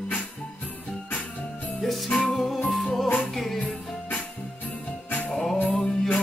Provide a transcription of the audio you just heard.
Yes, He will forgive all your